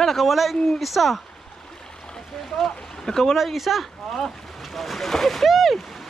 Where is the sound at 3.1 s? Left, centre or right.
Centre.